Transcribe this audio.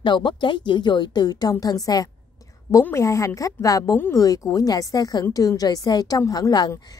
Đầu bốc cháy dữ dội từ trong thân xe. 42 hành khách và 4 người của nhà xe khẩn trương rời xe trong hoảng loạn.